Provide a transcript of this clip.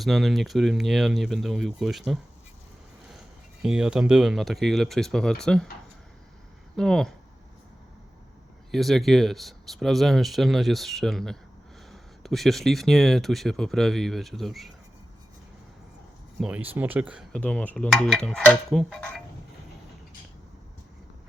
Znanym, niektórym nie, ale nie będę mówił głośno. I ja tam byłem na takiej lepszej spawarce. No, jest jak jest. Sprawdzałem szczelność, jest szczelny. Tu się szlifnie, tu się poprawi i będzie dobrze. No i smoczek, wiadomo, że ląduje tam w środku.